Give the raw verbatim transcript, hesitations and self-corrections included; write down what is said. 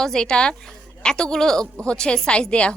এটা এতগুলো হচ্ছে সাইজ দেয়া।